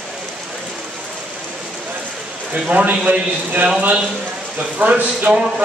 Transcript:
Good morning, ladies and gentlemen. The first door